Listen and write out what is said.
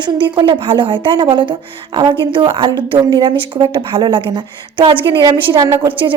রসুন দিয়ে করলে ভালো হয়, তাই না বলো তো? আমার কিন্তু আলুর দম নিরামিষ খুব একটা ভালো লাগে না। তো আজকে নিরামিষই রান্না করছি। যে।